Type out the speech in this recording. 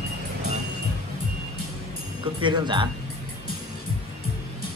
Cực kỳ đơn giản.